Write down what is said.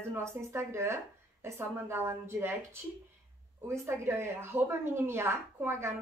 Do nosso Instagram, é só mandar lá no direct. O Instagram é @minimia, com H no